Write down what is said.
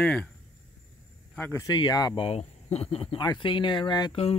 Yeah, I can see your eyeball. I seen that raccoon.